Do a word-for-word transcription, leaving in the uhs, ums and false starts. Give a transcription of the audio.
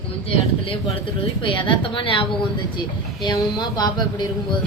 கொஞ்சம் இடத்துலயே படுத்துட்டு இப்போ யதார்த்தமாக ஞாபகம் வந்துச்சு. என் அம்மா பாப்பா இப்படி இருக்கும்போது.